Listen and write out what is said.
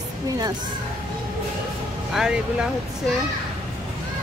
Spinach. আর এগুলা হচ্ছে।